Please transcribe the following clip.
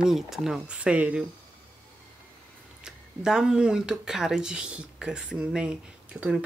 Bonito, não, sério. Dá muito cara de rica, assim, né? Que eu tô indo.